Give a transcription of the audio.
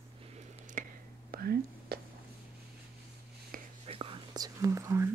But we're going to move on.